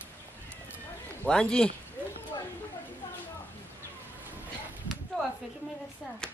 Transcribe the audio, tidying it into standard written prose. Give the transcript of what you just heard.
Wangi. Waffe tumulesa.